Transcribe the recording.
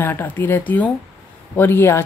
हटाती रहती हूँ। और ये आज।